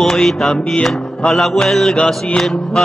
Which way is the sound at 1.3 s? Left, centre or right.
Centre.